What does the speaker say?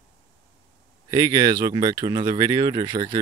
Hey guys, welcome back to another video. Dirtshark.